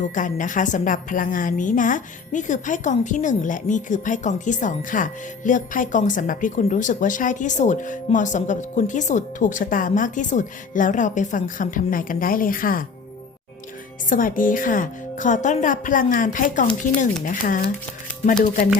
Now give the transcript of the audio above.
กันนะคะสำหรับพลังงานนี้นะ นี่คือไพ่กองที่ 1 และนี่คือไพ่กองที่ 2 ค่ะ เลือกไพ่กองสำหรับที่คุณรู้สึกว่าใช่ที่สุด เหมาะสมกับคุณที่สุด ถูกชะตามากที่สุด แล้วเราไปฟังคำทำนายกันได้เลยค่ะ สวัสดีค่ะ ขอต้อนรับพลังงานไพ่กองที่ 1 นะคะ มาดูกัน